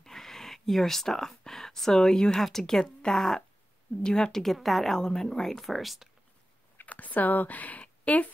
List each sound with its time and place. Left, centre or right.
0.0 s a woman's voice: centre
6.8 s speech: left